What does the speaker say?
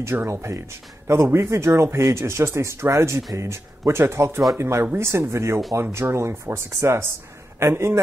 Journal page. Now, the weekly journal page is just a strategy page, which I talked about in my recent video on journaling for success. And in that